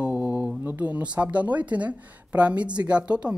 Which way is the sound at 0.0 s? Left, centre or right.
Centre.